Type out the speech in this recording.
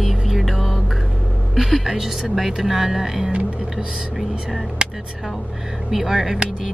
Leave your dog. I just said bye to Nala and it was really sad. That's how we are every day.